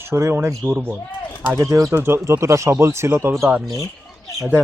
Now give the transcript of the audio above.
শরীর অনেক দুর্বল, আগে যেহেতু যতটা সবল ছিল ততটা আর নেই।